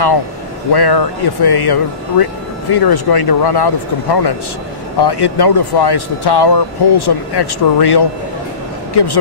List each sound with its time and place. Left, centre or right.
0.7 s speech: left